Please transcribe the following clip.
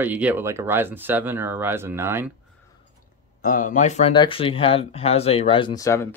You get with like a Ryzen 7 or a Ryzen 9. My friend actually has a Ryzen 7.